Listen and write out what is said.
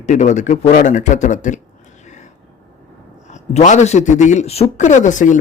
8:20க்கு பூராட நட்சத்திரத்தில் துவாதசி திதியில் சுக்கிர தசையில்.